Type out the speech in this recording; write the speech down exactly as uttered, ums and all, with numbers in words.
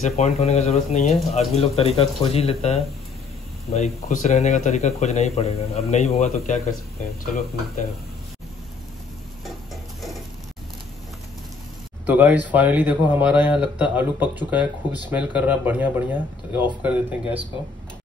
Disappoint होने का ज़रूरत नहीं है, आदमी लोग तरीका खोज ही लेता है भाई, खुश रहने का तरीका खोजना ही पड़ेगा। अब नहीं हुआ तो क्या कर सकते हैं। चलो मिलते हैं। तो गाइस फाइनली देखो हमारा यहाँ लगता है आलू पक चुका है, खूब स्मेल कर रहा है बढ़िया बढ़िया। तो ऑफ कर देते हैं गैस को।